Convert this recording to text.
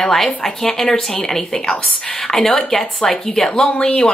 Life. I can't entertain anything else. I know it gets like, you get lonely, you want